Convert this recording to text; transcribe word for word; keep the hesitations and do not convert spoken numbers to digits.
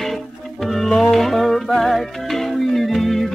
Blow her back, sweetie.